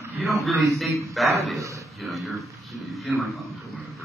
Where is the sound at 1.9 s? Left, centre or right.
Centre.